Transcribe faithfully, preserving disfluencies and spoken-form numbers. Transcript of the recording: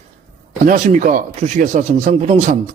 안녕하십니까. 주식회사 정상부동산.